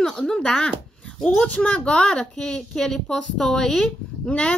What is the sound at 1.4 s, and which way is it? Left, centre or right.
A woman's voice, left.